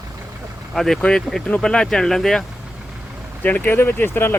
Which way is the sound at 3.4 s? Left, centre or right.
Left.